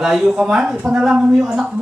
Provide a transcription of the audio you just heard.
Malayo ka man, ipanalangin mo yung anak mo.